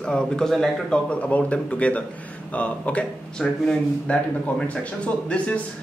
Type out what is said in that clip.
Because I like to talk about them together. Okay, so let me know in the comment section. So this is